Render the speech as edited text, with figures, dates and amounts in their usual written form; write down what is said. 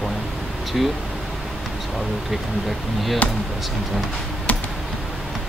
0.2. So I will click on back in here and press enter.